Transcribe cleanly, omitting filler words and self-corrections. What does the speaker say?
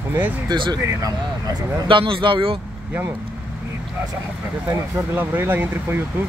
Fumezi? Dar nu-ți dau eu? Ia, mă. Ăsta e Nicușor de la Brăila, intri pe YouTube.